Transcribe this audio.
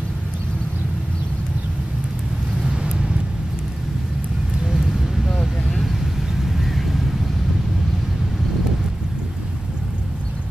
Here we go again.